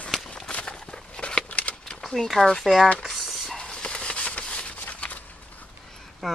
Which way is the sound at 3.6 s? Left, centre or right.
Left.